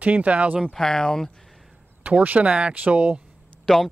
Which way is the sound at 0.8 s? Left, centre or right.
Centre.